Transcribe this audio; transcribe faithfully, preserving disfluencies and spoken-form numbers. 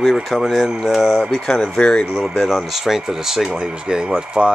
We were coming in, uh, we kind of varied a little bit on the strength of the signal he was getting, what, five?